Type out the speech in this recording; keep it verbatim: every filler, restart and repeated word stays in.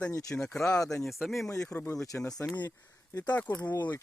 Чи не крадені, самі ми їх робили, чи не самі. І також вулик.